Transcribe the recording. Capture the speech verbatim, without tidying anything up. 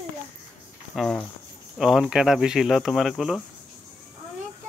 অহন কেডা বেশি ল তোমার কুলো?